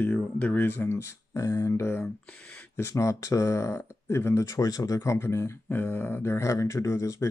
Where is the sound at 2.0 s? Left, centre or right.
Centre.